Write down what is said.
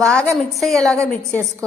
బాగా మిక్స్ అయ్యేలాగా మిక్స్ చేసుకో.